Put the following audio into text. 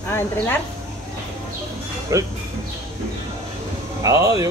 A entrenar. Sí. Adiós.